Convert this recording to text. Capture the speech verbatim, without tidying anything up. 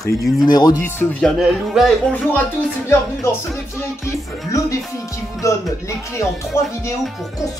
Et du numéro dix, Vianney Louvet. Bonjour à tous et bienvenue dans ce défi équipe. Le défi qui vous donne les clés en trois vidéos pour construire